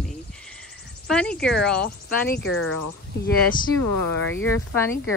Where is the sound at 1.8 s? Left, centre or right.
Left.